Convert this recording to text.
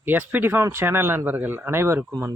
SPD form channel நண்பர்கள் அனைவருக்கும்.